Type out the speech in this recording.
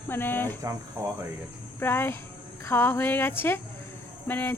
মানে চাঁদ খাওয়া হয়ে গেছে, প্রায় খাওয়া হয়ে গেছে। মানে।